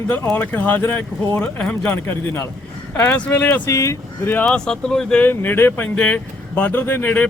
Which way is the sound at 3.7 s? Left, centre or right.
Left.